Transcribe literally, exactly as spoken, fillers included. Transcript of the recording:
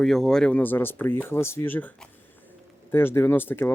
Ягуарів у нас зараз приїхала свіжих. Теж дев'яносто кіловат.